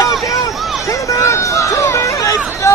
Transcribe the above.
Down! To the mat! To the mat!